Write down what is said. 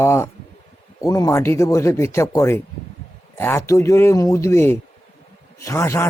বা কোনো মাটিতে বসে পেচ্ছাপ করে, এত জোরে মুতবে, শাঁ শাঁ।